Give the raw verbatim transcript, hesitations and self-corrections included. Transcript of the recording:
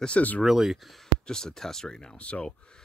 This is really just a test right now. So.